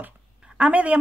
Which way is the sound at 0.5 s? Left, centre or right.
Right.